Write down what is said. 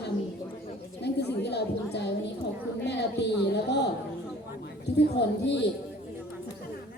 ำนั่นคือสิ่งที่เราภูมิใจวันนี้ขอบคุณแม่ราตรีแล้วก็ ทุกๆคนที่